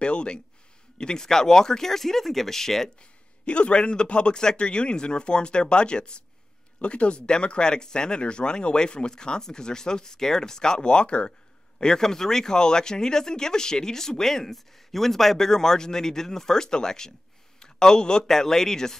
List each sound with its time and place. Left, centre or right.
0.0 s speech: left
3.0 s speech: left
17.6 s a sound: centre
18.2 s speech: centre